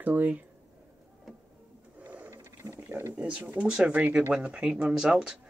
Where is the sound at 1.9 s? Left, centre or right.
Right.